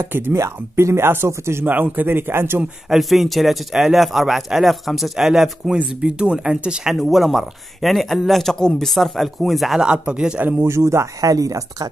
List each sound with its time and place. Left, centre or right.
0.3 s speech: right
1.7 s a man's voice: right
2.0 s speech: right
2.9 s speech: centre
9.8 s speech: right
10.6 s speech: right